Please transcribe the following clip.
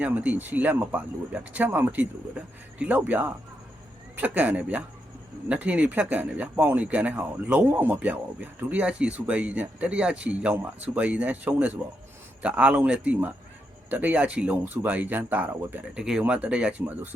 မသိချီလက်မပါလို့ဗျာတစ်ချက်မှမထိလို့ပဲဗျာ။ဒီလောက်ဗျာဖြတ်ကန်တယ်ဗျာနထင်တွေဖြတ်ကန်တယ်ဗျာပေါင်တွေကန်တဲ့ဟာကိုလုံးဝမပြောက်ပါဘူးဗျာ။ဒုတိယချီစူပါရီချမ်းတတိယချီရောက်မှစူပါရီချမ်းရှုံးတယ်ဆိုတော့ဒါအားလုံးလည်းသိမှတတိယချီလုံးစူပါရီချမ်းတာတော့ပဲပြတယ်တကယ်မှတတိယချီမှာဆို။